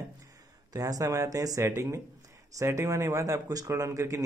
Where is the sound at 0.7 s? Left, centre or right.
Right.